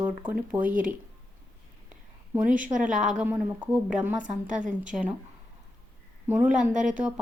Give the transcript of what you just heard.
తోడ్కొని పోయిరి. మునీశ్వరుల ఆగమనమునకు బ్రహ్మ సంతసించెను. మునులందరితో.